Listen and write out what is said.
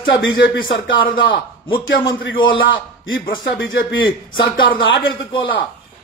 BJP ಸರ್ಕಾರದ ಮುಖ್ಯಮಂತ್ರಿಗೂ ಅಲ್ಲ, ಈ ಭ್ರಷ್ಟ ಬಿಜೆಪಿ ಸರ್ಕಾರದ ಆಡಳಿತಕ್ಕೂ ಅಲ್ಲ.